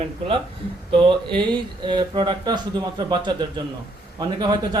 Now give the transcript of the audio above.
তো এই প্রোডাক্টটা শুধুমাত্র বাচ্চাদের জন্য। অনেকে হয়তো।